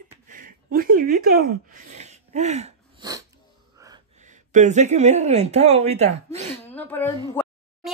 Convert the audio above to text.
Uy, Vito. Pensé que me había reventado, Vita. No, pero.